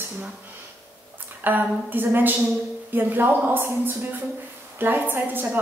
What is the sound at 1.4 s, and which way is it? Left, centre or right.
A woman's voice, right.